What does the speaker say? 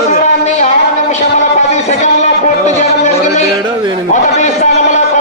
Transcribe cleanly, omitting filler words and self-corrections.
దూరాన్ని 6 నిమిషముల 10 సెకండ్ల పూర్తి చేయడం జరిగింది. మొదటి స్థానంలో.